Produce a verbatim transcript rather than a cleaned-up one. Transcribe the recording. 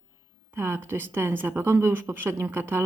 Tak, to jest ten zapach. On był już w poprzednim katalogu.